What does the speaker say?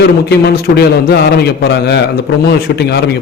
ஒரு முக்கியமான ஸ்டுடியோவில் வந்து ஆரம்பிக்க போகிறாங்க. அந்த ப்ரொமோ ஷூட்டிங் ஆரம்பிக்க.